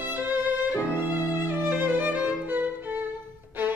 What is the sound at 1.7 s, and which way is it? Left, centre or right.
Music, right.